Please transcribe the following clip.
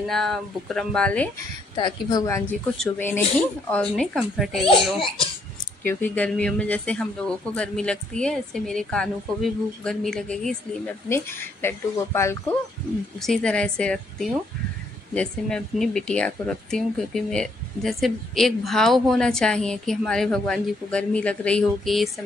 बिना बुकरम वाले, ताकि भगवान जी को चुभे नहीं और उन्हें कंफर्टेबल हो। क्योंकि गर्मियों में जैसे हम लोगों को गर्मी लगती है, ऐसे मेरे कानों को भी भूख गर्मी लगेगी, इसलिए मैं अपने लड्डू गोपाल को उसी तरह से रखती हूँ जैसे मैं अपनी बिटिया को रखती हूँ। क्योंकि मैं जैसे एक भाव होना चाहिए कि हमारे भगवान जी को गर्मी लग रही होगी इस समय।